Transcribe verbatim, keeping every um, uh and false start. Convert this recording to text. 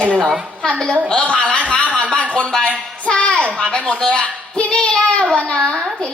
เลยเหรอ ผ่านไปเลย เออผ่านร้านค้าผ่านบ้านคนไป ใช่ ผ่านไปหมดเลยอะ ที่นี่แล้ววะนะที่